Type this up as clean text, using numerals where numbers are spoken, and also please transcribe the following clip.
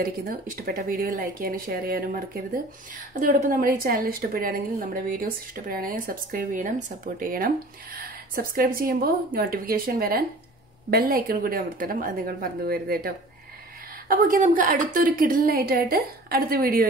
ഇഷ്ടപ്പെട്ട video like ചെയ്യാനും share ചെയ്യാനും മറക്കരുത്. അതോടൊപ്പം നമ്മുടെ ഈ ചാനൽ ഇഷ്ടപ്പെടുകയാണെങ്കിൽ, നമ്മുടെ വീഡിയോസ് ഇഷ്ടപ്പെടുകയാണെങ്കിൽ സബ്സ്ക്രൈബ് ചെയ്യണം, സപ്പോർട്ട് ചെയ്യണം. സബ്സ്ക്രൈബ് ചെയ്യുമ്പോൾ നോട്ടിഫിക്കേഷൻ വരാൻ ബെൽ ഐക്കൺ കൂടി അമർത്തണം, അത് നിങ്ങൾ മറന്നു പോകരുത് കേട്ടോ. അപ്പോൾ ഓക്കെ, നമുക്ക് അടുത്തൊരു കിടിലനായിട്ടായിട്ട് അടുത്ത വീഡിയോ.